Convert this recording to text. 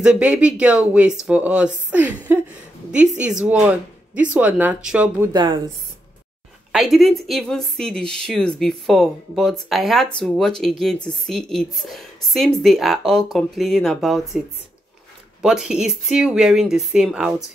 The baby girl waist for us. This is one. This one na trouble dance. I didn't even see the shoes before, but I had to watch again to see it. Seems they are all complaining about it. But he is still wearing the same outfit.